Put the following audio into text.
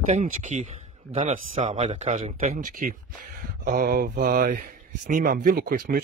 Tehnički, danas sam, ajde da kažem tehnički, snimam vilu koju smo.